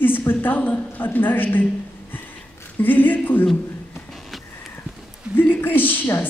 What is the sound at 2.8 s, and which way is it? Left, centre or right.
Speech, left.